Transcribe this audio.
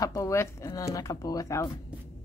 Couple with and then a couple without.